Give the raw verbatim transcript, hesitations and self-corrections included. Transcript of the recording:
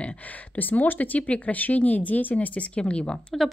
То есть может идти прекращение деятельности с кем-либо. Ну,